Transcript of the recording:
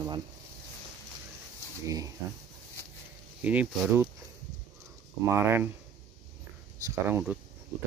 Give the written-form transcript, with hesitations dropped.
Teman. Ini kan. Ini baru kemarin, sekarang udah.